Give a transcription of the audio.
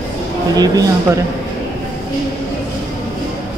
तो ये भी यहाँ पर है।